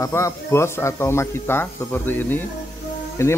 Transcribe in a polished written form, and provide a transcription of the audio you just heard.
Bosch atau Makita seperti ini. Ini.